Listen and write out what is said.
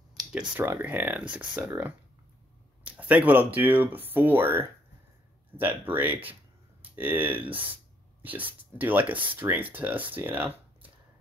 Get stronger hands, etc. I think what I'll do before that break is just do like a strength test, you know?